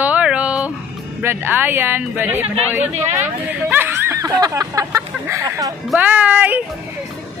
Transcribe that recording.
Toro, Brad Ayan, Brad Iboy. Bye!